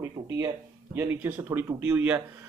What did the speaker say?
टूटी है या नीचे से थोड़ी टूटी हुई है।